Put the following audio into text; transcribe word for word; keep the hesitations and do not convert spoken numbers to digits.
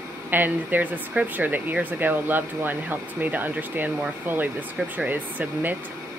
And there's a scripture that years ago a loved one helped me to understand more fully. The scripture is submit